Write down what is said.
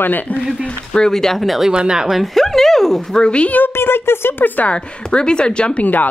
Won it. Ruby. Ruby definitely won that one. Who knew, Ruby? You'd be like the superstar. Ruby's our jumping dog.